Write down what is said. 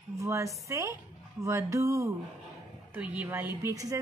व से वधू। तो ये वाली भी एक्सरसाइज।